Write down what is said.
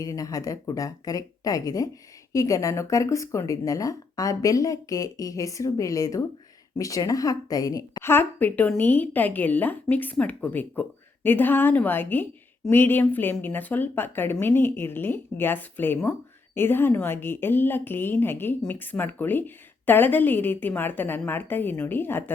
ನೀರಿನ ಹದ ಕೂಡ ಕರೆಕ್ಟಾಗಿದೆ. ಈಗ ನಾನು ಕರಗಿಸ್ಕೊಂಡಿದ್ನಲ್ಲ ಆ ಬೆಲ್ಲಕ್ಕೆ ಈ ಹೆಸರು ಬೇಳೆದು ಮಿಶ್ರಣ ಹಾಕ್ತಾಯಿದ್ದೀನಿ. ಹಾಕಿಬಿಟ್ಟು ನೀಟಾಗಿ ಎಲ್ಲ ಮಿಕ್ಸ್ ಮಾಡ್ಕೋಬೇಕು. ನಿಧಾನವಾಗಿ ಮೀಡಿಯಮ್ ಫ್ಲೇಮ್ಗಿನ್ನ ಸ್ವಲ್ಪ ಕಡಿಮೆನೇ ಇರಲಿ ಗ್ಯಾಸ್ ಫ್ಲೇಮು. ನಿಧಾನವಾಗಿ ಎಲ್ಲ ಕ್ಲೀನಾಗಿ ಮಿಕ್ಸ್ ಮಾಡ್ಕೊಳ್ಳಿ. ತಳದಲ್ಲಿ ಈ ರೀತಿ ಮಾಡ್ತಾ ನಾನು ಮಾಡ್ತಾಯಿದ್ದೀನಿ ನೋಡಿ, ಆ ಥರ.